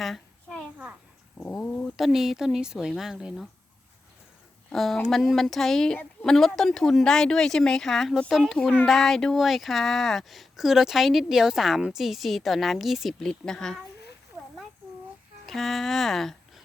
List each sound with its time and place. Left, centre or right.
0.0 s a sound: centre
1.6 s speech: left
2.0 s speech: centre
4.7 s speech: centre
13.1 s speech: centre
15.4 s speech: centre